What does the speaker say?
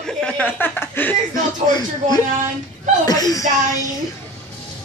Okay. There's no torture going on. Nobody's dying.